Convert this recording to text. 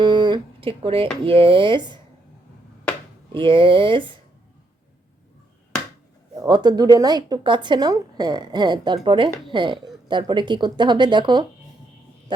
ঠিক করে, yes yes, অত দূরে না, একটু কাছে নাও। হ্যাঁ হ্যাঁ, তারপরে, হ্যাঁ, তারপরে কি করতে হবে দেখো।